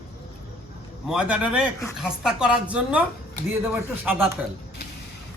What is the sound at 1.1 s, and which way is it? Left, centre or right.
Speech, centre.